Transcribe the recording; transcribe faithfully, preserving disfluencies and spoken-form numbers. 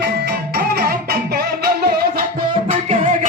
ஆமாம், பம்பை நல்ல சத்தத்துக்கு.